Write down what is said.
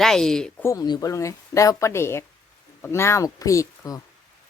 ได้คุ้มอยู่ป้าลุงเอ้ย ได้ปลาแดก บักนาว บักพริก โอ้